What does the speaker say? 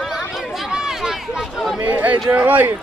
I mean, hey, Jeremiah.